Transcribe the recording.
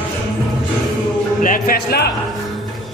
Black Faisla.